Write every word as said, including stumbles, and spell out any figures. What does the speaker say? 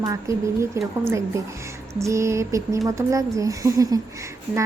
মাকে বেরিয়ে কীরকম দেখবে, যে পেতনির মতন লাগছে না।